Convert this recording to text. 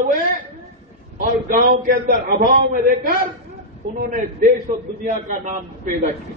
हुए और गांव के अंदर अभाव में रहकर उन्होंने देश और दुनिया का नाम पैदा किया।